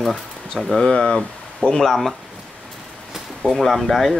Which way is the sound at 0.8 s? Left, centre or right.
Left.